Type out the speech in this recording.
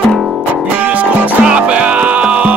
Beauty school dropout.